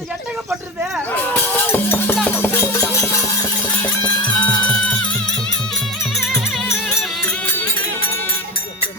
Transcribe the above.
என்னங்க பண்றது?